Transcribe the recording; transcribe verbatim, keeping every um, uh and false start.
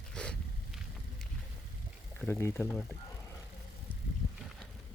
ఇక్కడ గీతలు పడ్డాయి.